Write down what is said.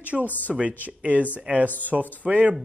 Virtual switch is a software.